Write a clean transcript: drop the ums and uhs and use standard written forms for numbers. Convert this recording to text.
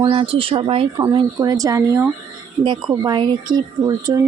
কেমন আছো সবাই কমেন্ট করে জানিও। দেখো বাইরে কি প্রচণ্ড।